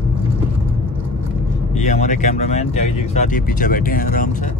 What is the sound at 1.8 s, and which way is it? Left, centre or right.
Speech, centre.